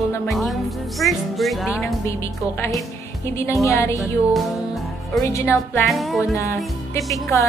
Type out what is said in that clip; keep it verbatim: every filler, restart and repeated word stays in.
Naman yung first birthday ng baby ko kahit hindi nangyari yung original plan ko na typical.